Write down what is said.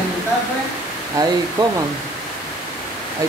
Ahí coman. Ahí.